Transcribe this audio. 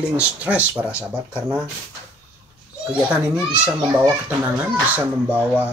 Healing stress para sahabat, karena kegiatan ini bisa membawa ketenangan, bisa membawa